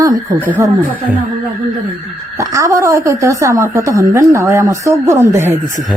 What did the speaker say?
আমি খুলতে পারবো না। তা আবার ওই কইতেছে আমার কথা শুনবেন না, ওই আমার চোখ গরম দেখাই দিছে।